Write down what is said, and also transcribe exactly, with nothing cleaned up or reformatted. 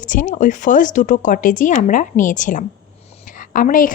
দেখছেন, ওই ফার্স্ট দুটো কটেজই আমরা নিয়েছিলাম। আমরা।